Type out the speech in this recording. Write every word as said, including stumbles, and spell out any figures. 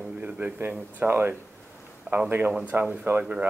Would be the big thing. It's not like I don't think at one time we felt like we were